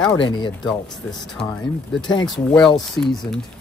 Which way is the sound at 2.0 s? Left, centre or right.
Centre.